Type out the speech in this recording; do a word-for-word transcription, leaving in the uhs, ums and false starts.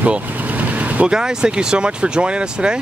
Cool. Well, guys, thank you so much for joining us today.